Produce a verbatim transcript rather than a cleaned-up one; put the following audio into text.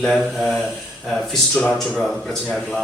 இல்லை ஃபிஸ்டுலான்னு சொல்கிற அது பிரச்சனையாக இருக்கலாம்.